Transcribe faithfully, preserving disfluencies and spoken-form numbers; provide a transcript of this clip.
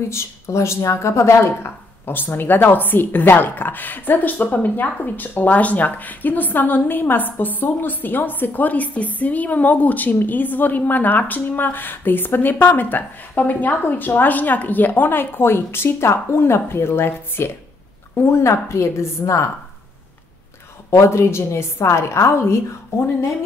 Lažnjaka? Pa velika. Poštovani gledaoci, velika. Zato što pametnjaković lažnjak jednostavno nema sposobnosti i on se koristi svim mogućim izvorima, načinima da ispadne pametan. Pametnjaković lažnjak je onaj koji čita unaprijed lekcije, unaprijed zna određene stvari, ali on ne